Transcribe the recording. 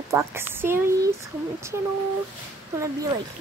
Roblox series on my channel. It's gonna be like.